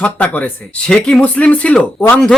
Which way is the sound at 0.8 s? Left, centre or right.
Centre.